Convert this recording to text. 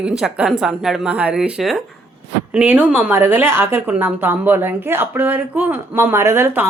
చక్క అని అంటున్నాడు మా హరీష్. నేను మా మరదలే ఆఖరికి ఉన్నాం తాంబూలంకి. అప్పటి వరకు మా మరదలు.